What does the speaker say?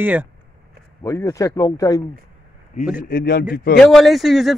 Here. But you take long time. These Indian people. They always use it.